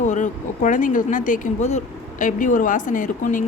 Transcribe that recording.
ஒரு குழந்தைங்களுக்குனா தேய்க்கும் போது எப்படி ஒரு வாசனை இருக்கும். நீங்கள்.